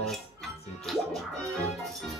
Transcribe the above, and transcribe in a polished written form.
Sind das.